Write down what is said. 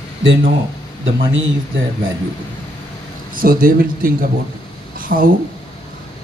They know the money is their value. So they will think about how.